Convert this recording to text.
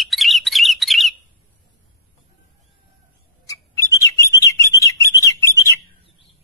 (no speech)